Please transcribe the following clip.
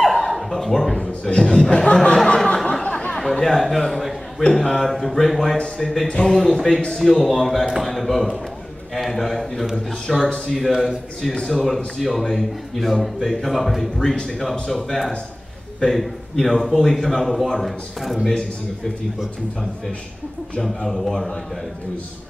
I thought more people would say that. But yeah, no, like when the great whites, they tow a little fake seal along back behind the boat. And the sharks see the silhouette of the seal, and they come up and they breach. They come up so fast, they fully come out of the water. And it's kind of amazing seeing a 15-foot, 2-ton fish jump out of the water like that. It was.